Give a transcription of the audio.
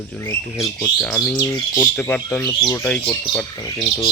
জন্য একটু হেল্প করতে। আমি করতে পারতাম না, পুরোটাই করতে পারতাম, কিন্তু।